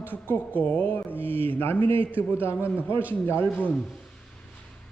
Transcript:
두껍고 이 라미네이트보다는 훨씬 얇은.